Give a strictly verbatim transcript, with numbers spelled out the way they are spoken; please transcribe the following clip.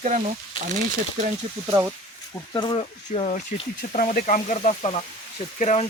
शेतकऱ्यांनो, आम्ही शेतकऱ्यांचे पुत्र आहोत. कुठतर श- शेती क्षेत्रामध्ये काम करत असताना शेतकऱ्यां.